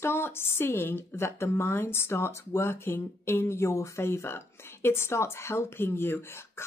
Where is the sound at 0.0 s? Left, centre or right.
Left.